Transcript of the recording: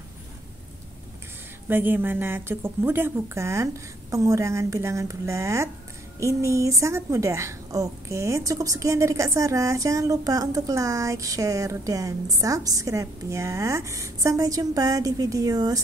Bagaimana? Cukup mudah bukan pengurangan bilangan bulat? Ini sangat mudah. Oke, cukup sekian dari Kak Sarah. Jangan lupa untuk like, share, dan subscribe ya. Sampai jumpa di video.